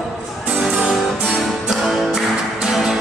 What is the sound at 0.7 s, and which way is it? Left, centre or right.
Music, centre.